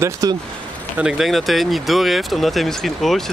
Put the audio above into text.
Dicht doen. En ik denk dat hij het niet door heeft, omdat hij misschien oortjes